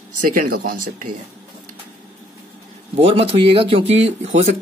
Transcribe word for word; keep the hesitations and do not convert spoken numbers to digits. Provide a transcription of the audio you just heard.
Second का concept है ये। बोर मत होइएगा क्योंकि हो सकता।